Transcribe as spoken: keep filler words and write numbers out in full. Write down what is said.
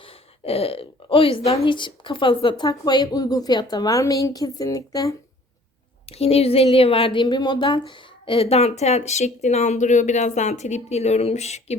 E, o yüzden hiç kafanıza takmayın. Uygun fiyata vermeyin kesinlikle. Yine yüz elliye verdiğim bir model. E, dantel şeklini andırıyor. Biraz dantel ipliğiyle örülmüş gibi.